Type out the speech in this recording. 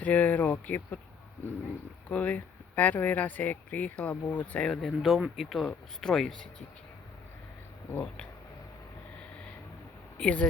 3 роки, коли перший раз я як приїхала, був оцей один дом, і то строївся тільки. От. І за